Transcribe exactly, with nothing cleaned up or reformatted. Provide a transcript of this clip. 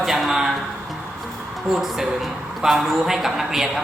จะมา พูดเสริมความรู้ให้กับนักเรียนครับ